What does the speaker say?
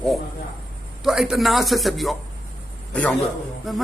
ဟောတော့အဲ့တနာဆက်ဆက်ပြီးတော့အယောင်ပြော။